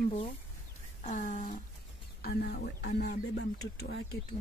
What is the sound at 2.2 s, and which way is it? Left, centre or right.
Speech, left.